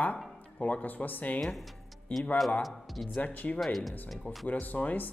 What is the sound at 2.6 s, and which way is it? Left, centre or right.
Speech, centre.